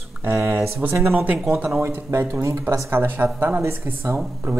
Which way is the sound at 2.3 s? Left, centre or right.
Right.